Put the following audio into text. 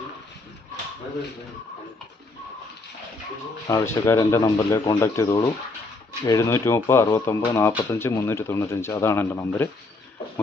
ആവശ്യക്കാർ എന്റെ നമ്പറിൽ കോൺടാക്ട് ചെയ്തോളൂ. 730 69 45 395, അതാണ് എന്റെ നമ്പർ.